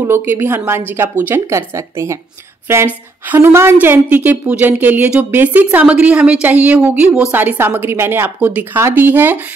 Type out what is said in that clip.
फूलों के भी हनुमान जी का पूजन कर सकते हैं। फ्रेंड्स, हनुमान जयंती के पूजन के लिए जो बेसिक सामग्री हमें चाहिए होगी वो सारी सामग्री मैंने आपको दिखा दी है।